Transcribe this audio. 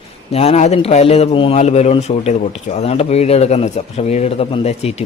ഞാൻ ആദ്യം ട്രയൽ ചെയ്തപ്പോൾ 3-4 ബലൂൺ ഷൂട്ട് ചെയ്ത് പൊട്ടിച്ചു. അതുകൊണ്ട് വീഡിയോ എടുക്കാന്ന് വെച്ചാൽ, പക്ഷേ വീഡിയോ എടുത്തപ്പോൾ എന്താ ചീറ്റി.